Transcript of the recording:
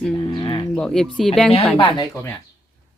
บอก FC แบ่งปัน อันนี้แม่อยู่บ้านไหนก่อนแม่